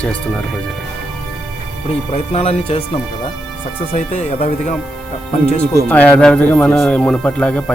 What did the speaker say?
చేస్తున్నారు ప్రజలు. ఇప్పుడు ఈ ప్రయత్నాలన్నీ చేస్తున్నాం కదా, సక్సెస్ అయితే యథావిధిగా పని చేసుకోవచ్చు. యథావిధిగా మన మునుపట్లాగా.